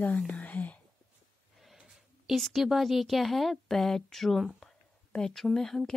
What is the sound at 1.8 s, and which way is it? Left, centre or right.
Speech, centre.